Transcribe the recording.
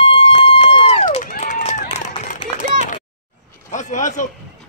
Hustle, hustle.